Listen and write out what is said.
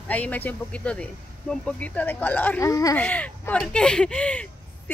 Ahí me eché un poquito de color. Porque